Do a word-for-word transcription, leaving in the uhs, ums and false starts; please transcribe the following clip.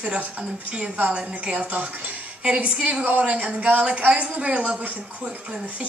Fuireach an an príomhbhaile na Gaeltacht. Her bhí scríobh árainn an Gàidhlig agus an Béarla bhuchan cúig bliana.